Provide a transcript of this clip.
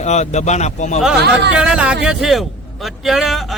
દબાણ આપવામાં આવતું? અત્યારે લાગે છે એવું અત્યારે.